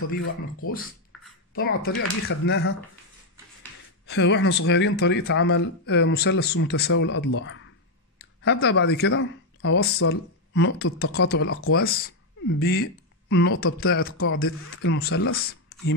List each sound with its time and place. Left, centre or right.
0.2 s speech: left
1.1 s a sound: centre
1.5 s a man's voice: left
4.1 s a man's voice: left